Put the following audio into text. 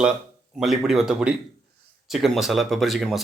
மல்லிப்பொடி, வத்தப்பொடி, chicken masala, pepper chicken masala.